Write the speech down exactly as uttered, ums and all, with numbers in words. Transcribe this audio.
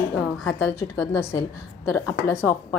हाताला चिटकत नसेल तर आपला सॉफ्ट.